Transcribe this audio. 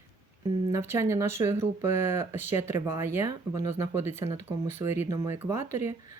Навчання нашої групи ще триває, воно знаходиться на такому своєрідному екваторі.